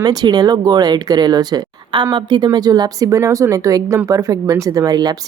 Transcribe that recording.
મેં છીણેલો ગોળ એડ કરેલો છે. આ માપથી તમે જો લાપસી બનાવશો ને તો એકદમ પરફેક્ટ બનશે તમારી લાપસી.